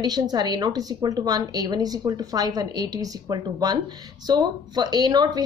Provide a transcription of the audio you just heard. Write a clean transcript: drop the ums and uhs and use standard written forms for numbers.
Conditions are A0 is equal to 1, A1 is equal to 5 and A2 is equal to 1. So for A0 we